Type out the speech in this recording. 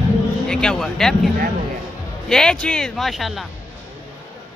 ये क्या हुआ? डैप क्या हो गया? ये चीज़ माशाल्लाह।